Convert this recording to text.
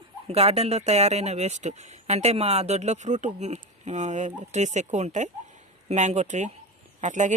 గార్డెన్లో తయారైన వేస్ట్ అంటే మా దొడ్లో ఫ్రూట్ ట్రీస్ ఎక్కువ ఉంటాయి, మ్యాంగో ట్రీ, అట్లాగే.